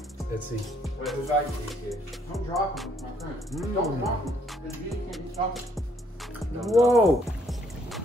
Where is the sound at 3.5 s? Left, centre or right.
Centre.